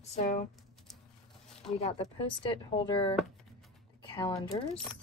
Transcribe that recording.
So we got the Post-it holder, the calendars.